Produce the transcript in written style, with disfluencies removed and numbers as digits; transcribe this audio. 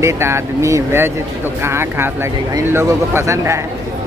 आदमी वेज तो कहाँ खास लगेगा, इन लोगों को पसंद है।